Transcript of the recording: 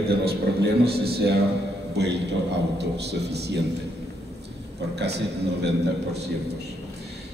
De los problemas y se ha vuelto autosuficiente por casi 90%.